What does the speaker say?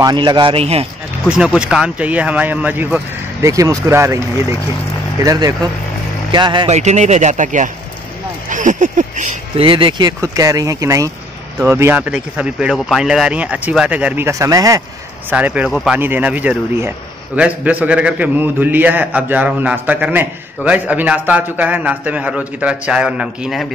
पानी लगा रही हैं। कुछ ना कुछ काम चाहिए हमारी अम्मा जी को। देखिए मुस्कुरा रही हैं, ये देखिए इधर देखो क्या है, बैठे नहीं रह जाता क्या? तो ये देखिए खुद कह रही हैं कि नहीं। तो अभी यहाँ पे देखिए सभी पेड़ों को पानी लगा रही हैं। अच्छी बात है, गर्मी का समय है, सारे पेड़ों को पानी देना भी ज़रूरी है। तो गाइस ब्रश वगैरह करके मुंह धुल लिया है, अब जा रहा हूँ नाश्ता करने। तो गाइस अभी नाश्ता आ चुका है। नाश्ते में हर रोज़ की तरह चाय और नमकीन है।